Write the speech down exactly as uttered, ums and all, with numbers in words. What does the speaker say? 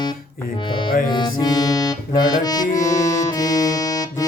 एक ऐसी लड़की थी.